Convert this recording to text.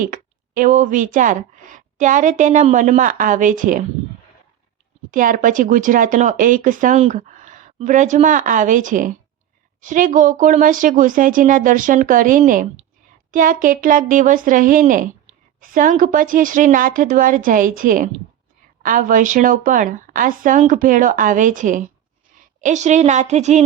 એવો વિચાર ત્યારે તેના મનમાં આવે છે. ત્યાર પછી ગુજરાતનો એક સંઘ વ્રજમાં આવે છે. શ્રી ગોકુળમાં શ્રી ગુસાઈજીના દર્શન કરીને ત્યાં કેટલાક દિવસ રહીને સંઘ પછી શ્રી નાથદ્વાર જાય છે. આ વૈષ્ણવ પણ આ સંઘ ભેળો આવે છે. એ શ્રીનાથજી.